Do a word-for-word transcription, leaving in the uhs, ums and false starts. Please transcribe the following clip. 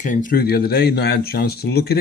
Came through the other day and I had a chance to look at it.